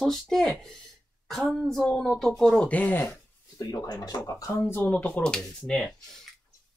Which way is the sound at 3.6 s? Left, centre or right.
Left.